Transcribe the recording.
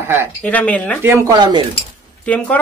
হ্যাঁ। এটা মেল না? টেম করা মেল। টেম করা।